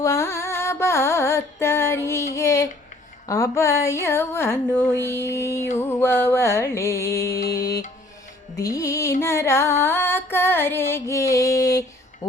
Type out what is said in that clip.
ಭಕ್ತರಿಗೆ ಅಭಯವನ್ನು ಈಯುವವಳೇ, ದೀನರ ಕರೆಗೆ.